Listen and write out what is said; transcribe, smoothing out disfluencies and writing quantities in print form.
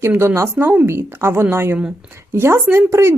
До нас на обід, а вона йому: "Я з ним прийду.